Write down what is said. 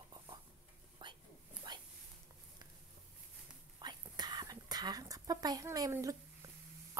โอ้ยโอ้ยโอ้ยขามันขาเข้าไปข้างในมันลึก